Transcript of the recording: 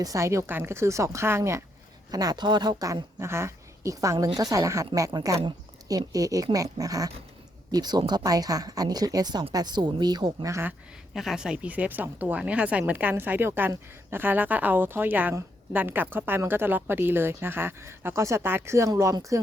ไซส์เดียวกันก็คือสองข้างเนี่ยขนาดท่อเท่ากันนะคะ อีกฝั่งหนึ่งก็ใส่รหัส Max เหมือนกัน MAX Max นะคะ บีบสวมเข้าไปค่ะ อันนี้คือ S280 V6 นะคะนะคะ ใส่ PCF 2 ตัวเนี่ยค่ะ ใส่เหมือนกันไซส์เดียวกันนะคะ แล้วก็เอาท่อยางดันกลับเข้าไปมันก็จะล็อกพอดีเลยนะคะ แล้วก็สตาร์ทเครื่อง warm เครื่อง